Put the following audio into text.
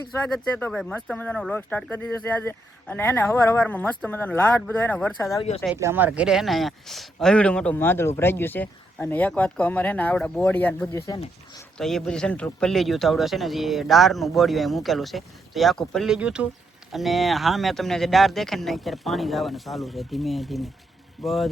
સ્વાગત છે. તો ભાઈ, મસ્ત મજાનો વ્લોગ સ્ટાર્ટ કરી દીધો છે આજે. અને એને હવાર હવારમાં મસ્ત મજાનો લાટ બધો એને વરસાદ આવ્યો છે, એટલે અમારા ઘરે એને અહીંયા અવડું મોટું માંદડું ભરાઈ ગયું છે. અને એક વાત કહું, અમારે એને આવડા બોડિયા ને બધું છે ને, તો એ બધી છે ને થોડુંક પલ્લી ગયું હતું. આવડે છે ને જે ડારનું બોડિયું અહીં મૂકેલું છે, તો એ આખું પલ્લી ગયું હતું. અને હા, મેં તમને જે ડાર દેખે ને, અત્યારે પાણી જવાનું ચાલુ છે ધીમે ધીમે બધું.